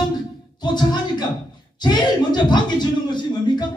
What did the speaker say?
도착하니까 제일 먼저 반겨주는 것이 뭡니까?